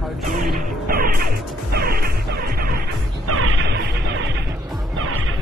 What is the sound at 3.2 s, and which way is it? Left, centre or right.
Music, right.